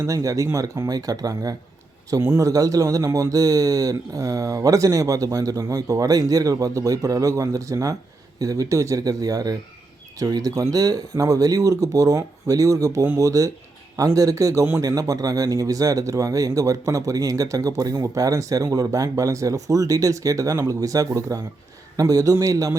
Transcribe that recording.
தான் இங்கே அதிகமாக இருக்க மாதிரி காட்டுறாங்க. ஸோ முன்னொரு காலத்தில் வந்து நம்ம வந்து வட சென்னையை பார்த்து பயந்துட்டு இருந்தோம். இப்போ வட இந்தியர்கள் பார்த்து பயப்படுற அளவுக்கு வந்துருச்சுன்னா இதை விட்டு வச்சிருக்கிறது யார்? ஸோ இதுக்கு வந்து நம்ம வெளியூருக்கு போகிறோம். வெளியூருக்கு போகும்போது அங்கே இருக்க கவர்மெண்ட் என்ன பண்ணுறாங்க, நீங்கள் விசா எடுத்துகிட்டு வாங்க, எங்கே ஒர்க் பண்ண போகிறீங்க, எங்கே தங்க போகிறீங்க, உங்கள் பேரண்ட்ஸ் யார், உங்களோட பேங்க் பேலன்ஸ் யார், ஃபுல் டீட்டெயில்ஸ் கேட்டு தான் நம்மளுக்கு விசா கொடுக்குறாங்க. நம்ம எதுவுமே இல்லாமல்.